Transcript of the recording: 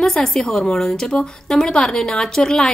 സസ്യ ഹോർമോൺ എന്ന് വെച്ചപ്പോൾ നമ്മൾ പറഞ്ഞു നാച്ചുറൽ.